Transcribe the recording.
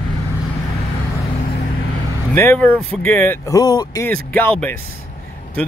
Never forget who is Galbez.